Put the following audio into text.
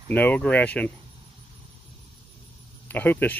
No aggression. I hope this